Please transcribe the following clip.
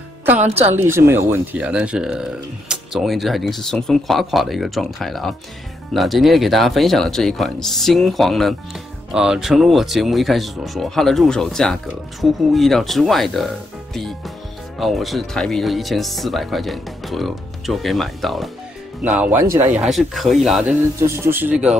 当然战力是没有问题啊，但是总而言之，它已经是松松垮垮的一个状态了啊。那今天给大家分享的这一款星皇呢，诚如我节目一开始所说，它的入手价格出乎意料之外的低啊，我是台币就1400块钱左右就给买到了。那玩起来也还是可以啦，但是就是这个。